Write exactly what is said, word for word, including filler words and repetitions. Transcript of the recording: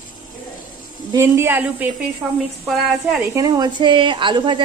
ভেন্ডি, আলু, পেঁপে সব মিক্স করা আছে। আর এখানে হচ্ছে আলু ভাজা।